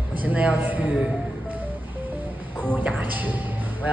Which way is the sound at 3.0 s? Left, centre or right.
Right.